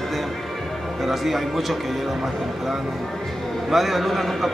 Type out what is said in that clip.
Pero sí, hay muchos que llegan más temprano. Mario de Luna nunca.